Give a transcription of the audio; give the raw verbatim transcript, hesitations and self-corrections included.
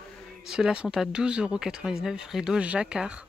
Ceux-là sont à douze euros quatre-vingt-dix-neuf, rideau jacquard.